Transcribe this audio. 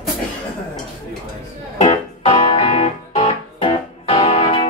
(no speech)